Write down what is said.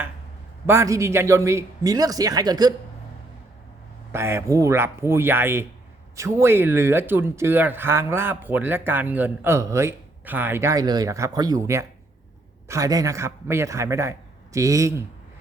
บ้านที่ดินยานยนต์มีเรื่องเสียหายเกิดขึ้น แต่ผู้หลักผู้ใหญ่ ช่วยเหลือจุนเจือทางลาภผลและการเงิน เฮ้ยถ่ายได้เลยนะครับเขาอยู่เนี่ย ถ่ายได้นะครับ ไม่ใช่ถ่ายไม่ได้ จริง